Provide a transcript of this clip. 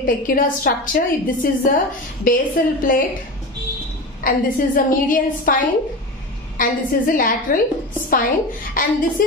Peculiar structure. If this is a basal plate and this is a median spine and this is a lateral spine, and this